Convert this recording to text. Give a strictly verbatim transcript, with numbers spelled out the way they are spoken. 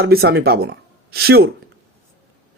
Service আমি পাবো না, শিওর।